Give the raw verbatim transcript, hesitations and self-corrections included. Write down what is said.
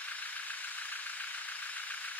(no speech)